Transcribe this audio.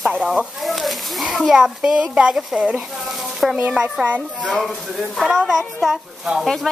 Speidel. Yeah, big bag of food for me and my friend. But all that stuff. There's my